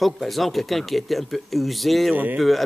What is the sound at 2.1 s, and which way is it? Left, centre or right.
Speech, right.